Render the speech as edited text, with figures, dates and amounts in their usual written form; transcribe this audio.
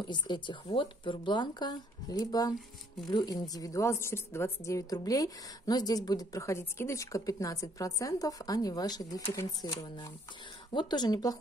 Из этих вот Pure Blanca, либо Blue Individual за 429 рублей. Но здесь будет проходить скидочка 15%, а не ваша дифференцированная. Вот тоже неплохой.